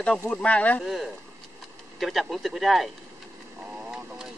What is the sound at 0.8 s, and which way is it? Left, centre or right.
Speech, centre.